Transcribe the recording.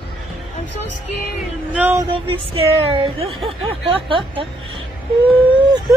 I'm so scared. No, don't be scared.